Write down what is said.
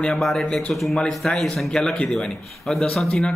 12 એટલે 144 થાય, એ સંખ્યા લખી દેવાની. હવે દશાંશ ચિહ્ન.